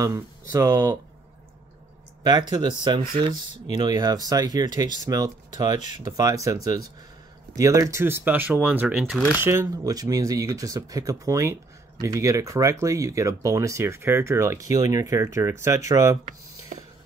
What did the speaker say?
So back to the senses, you know, you have sight, hear, taste, smell, touch, the five senses. The other two special ones are intuition, which means that you get just to pick a point. And if you get it correctly, you get a bonus to your character, like healing your character, etc.